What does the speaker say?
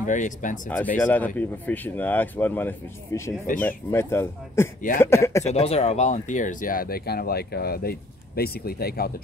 Very expensive. I see a lot of people fishing. I asked one man if he's fishing for metal. Yeah. So those are our volunteers. Yeah, they kind of like, they basically take out the